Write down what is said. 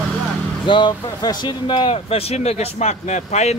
So, verschiedene Geschmack, ne?